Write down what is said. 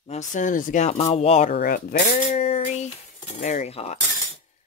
My son has got my water up very, very hot.